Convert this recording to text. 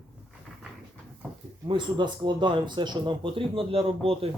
Ми сюди складаємо все, що нам потрібно для роботи.